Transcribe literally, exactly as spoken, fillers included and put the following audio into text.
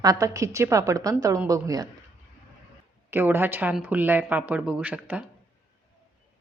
आता खिच्ची पापड पण तळून बघूयात. केवढा छान फुललाय पापड बघू शकता.